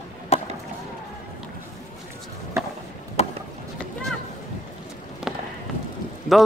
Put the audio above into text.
Dos.